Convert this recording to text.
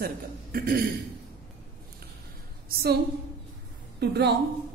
Circle. So to draw